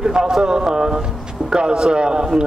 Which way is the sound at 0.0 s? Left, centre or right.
Centre.